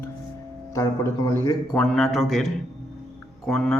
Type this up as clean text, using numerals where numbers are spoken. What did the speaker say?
তারপরে তোমার লিখবে কর্ণাটকের।